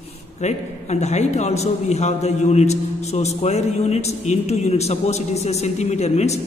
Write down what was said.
Right? And height also we have the units. So square units into units. Suppose it is a centimeter means